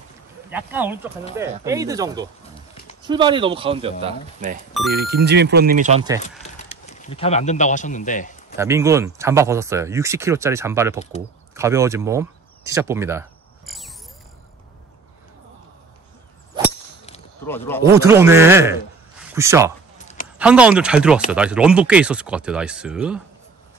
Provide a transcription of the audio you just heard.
약간 오른쪽 갔는데 fade 정도. 출발이 너무 가운데였다. 네, 우리 김지민 프로님이 저한테 이렇게 하면 안 된다고 하셨는데, 자, 민군 잠바 벗었어요. 60kg짜리 잠바를 벗고 가벼워진 몸 티샷 봅니다. 들어와, 들어와. 오, 들어오네. Good shot. 한가운데 잘 들어왔어요. Nice. Run도 꽤 있었을 것 같아요. Nice.